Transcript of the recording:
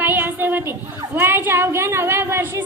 असे होते. वयाच्या अवघ्या 9व्या वर्षी.